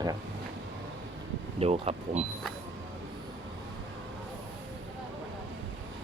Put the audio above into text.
ดูครับผม